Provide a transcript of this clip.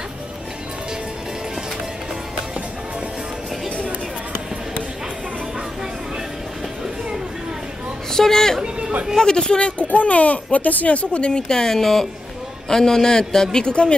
それだけど、それここの私はそこで見た何やった、ビックカメ。